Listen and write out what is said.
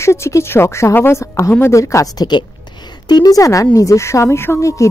চিকিৎসক শাহবাজ আহমদের কাছ থেকে। তিনি জানান, নিজের স্বামীর সঙ্গে।